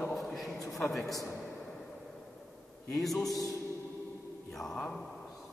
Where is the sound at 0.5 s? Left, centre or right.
Left.